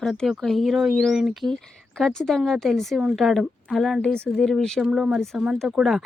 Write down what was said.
ప్రతి ఒక్క హీరో హీరోయిన్కి ఖచ్చితంగా తెలిసి ఉంటాడు. అలాంటి సుధీర్ విషయంలో మరి సమంత కూడా.